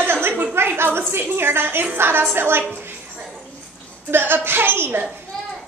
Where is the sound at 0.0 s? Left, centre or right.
Right.